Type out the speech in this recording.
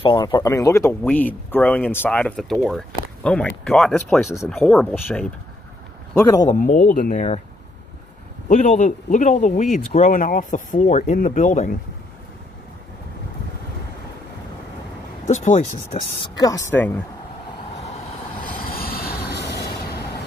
Falling apart. I mean, look at the weed growing inside of the door. Oh my God, this place is in horrible shape. Look at all the mold in there. Look at all the weeds growing off the floor in the building. This place is disgusting.